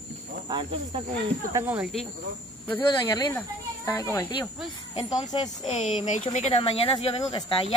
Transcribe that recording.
Ah, entonces están con el tío. Los hijos de doña Erlinda están ahí con el tío. Entonces me ha dicho a mí que en las mañanas yo vengo que está allá.